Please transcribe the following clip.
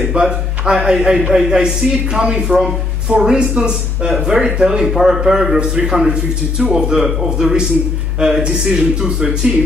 But I see it coming from, for instance, very telling paragraph 352 of the recent decision 213.